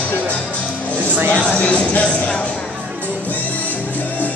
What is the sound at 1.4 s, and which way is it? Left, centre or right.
Music, left.